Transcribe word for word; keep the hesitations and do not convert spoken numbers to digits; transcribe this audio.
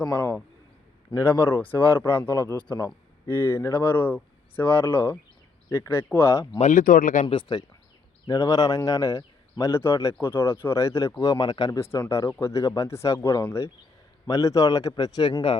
మనం నిడమర్రు శివారు ప్రాంతంలో చూస్తున్నాం. ఈ నిడమర్రు శివారులో ఇక్కడ ఎక్కువ మల్లి తోటలు కనిపిస్తాయి. నిడమర్రు అనగానే మల్లి తోటలు ఎక్కువ చూడవచ్చు. రైతులు ఎక్కువగా మనకు కనిపిస్తూ ఉంటారు. కొద్దిగా బంతి సాగు కూడా ఉంది. మల్లి తోటలకి ప్రత్యేకంగా.